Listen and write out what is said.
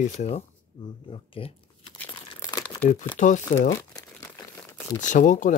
있어요. 이렇게 붙었어요. 저번 거는.